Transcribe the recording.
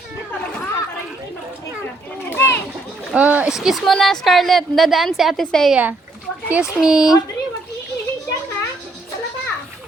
Oh, excuse mo na, Scarlett. Dadaan si Ate Seiya. Excuse me. Audrey, wag iihi dyan ha. Sa labas.